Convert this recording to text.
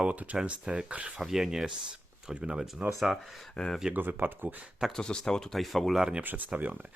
To częste krwawienie choćby nawet z nosa w jego wypadku. Tak to zostało tutaj fabularnie przedstawione.